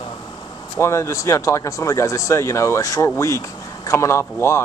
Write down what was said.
Well, and then just, talking to some of the guys, they say, a short week coming off a loss.